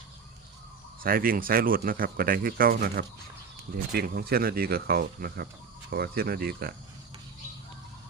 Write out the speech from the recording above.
สายวิ่งสายหลุดนะครับก็ได้คือเก้านะครับ เรียกวิ่งของเซียนนาดีกับเขานะครับ เพราะว่าเซียนนาดีก็